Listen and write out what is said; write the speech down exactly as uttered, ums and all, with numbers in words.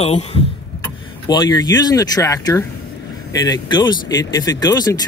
While you're using the tractor and it goes, it, if it goes into